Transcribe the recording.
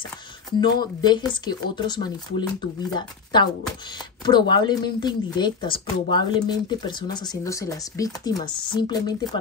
No dejes que otros manipulen tu vida, Tauro. Probablemente indirectas, probablemente personas haciéndose las víctimas, simplemente para